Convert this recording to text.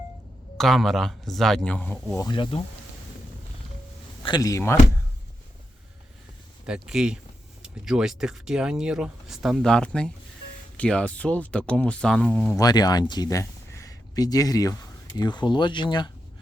Камера заднього огляду, клімат, такий джойстик в Kia Niro стандартний. Kia Soul в такому самому варіанті йде. Підігрів і охолодження.